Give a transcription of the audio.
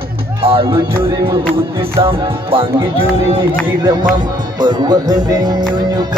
Alu jurim hutisam, pangi jurim hiramam, perwa hending nyunyu.